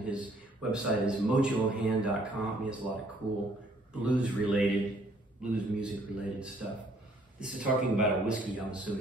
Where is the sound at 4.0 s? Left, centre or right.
Centre.